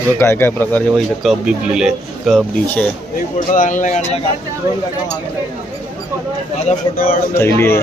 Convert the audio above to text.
बघ काय काय प्रकारचे बघ इथे कप बीप लिहिले, कप डिश आहे. एक फोटो चांगला काढला का? माझा फोटो. थैली आहे.